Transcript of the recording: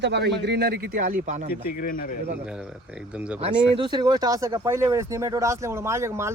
इथं बघा, ही ग्रीनरी किती आली पानांना. किती ग्रीनरी आहे. बरोबर, एकदम जबरदस्त. आणि दुसरी गोष्ट असं का पहिल्या वेळेस निमेटोड असल्यामुळे माझे माल.